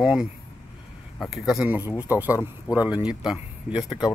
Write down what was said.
Aquí casi nos gusta usar pura leñita. Y este cabrón.